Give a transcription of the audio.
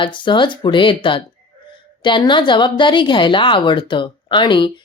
सहज पुढे येतात. त्यांना जबाबदारी घ्यायला आवडतं आणि.